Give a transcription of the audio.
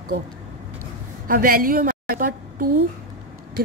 को। अब वैल्यू हमारे पास 2।